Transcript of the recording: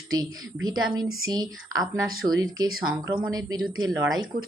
Vitamin C আপনার শরীরকে সংক্রমণের বিরুদ্ধে লড়াই করতে।